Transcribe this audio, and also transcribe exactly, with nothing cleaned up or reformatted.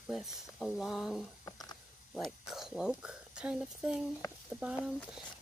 with a long, like, cloak kind of thing at the bottom.